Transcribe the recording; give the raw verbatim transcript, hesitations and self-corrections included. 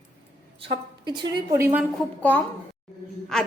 সব কিছুরই পরিমাণ খুব কম। আর।